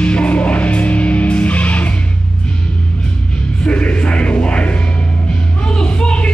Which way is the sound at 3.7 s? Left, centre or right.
Left.